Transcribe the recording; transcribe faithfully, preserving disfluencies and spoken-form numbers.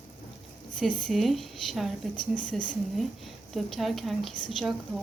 Sesi, şerbetin sesini dökerkenki sıcakla.